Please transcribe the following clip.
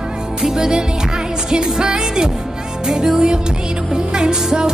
Deeper than the eyes can find it. Maybe we have made up a mind so.